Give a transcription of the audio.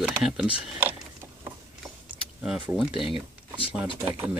What happens, for one thing, it slides back in